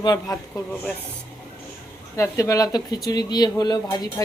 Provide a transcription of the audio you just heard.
আবার ভাত করবো ব্যাস। রাত্রিবেলা তো খিচুড়ি দিয়ে হলো, ভাজি।